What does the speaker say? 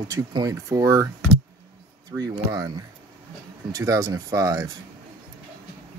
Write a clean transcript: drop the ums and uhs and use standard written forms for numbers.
2.431 from 2005.